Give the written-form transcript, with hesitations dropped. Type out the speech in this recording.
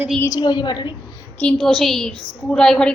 দিয়ে গিয়েছিলো ওই যে ব্যাটারি, কিন্তু সেই স্ক্রু ড্রাইভারই।